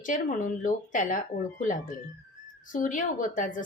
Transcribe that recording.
म्हणून लोक त्याला ओळखू लागले. सूर्य उगवता.